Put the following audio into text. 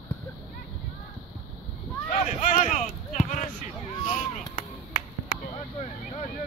Ajde, ajde! Ajmo, završi. Dobro.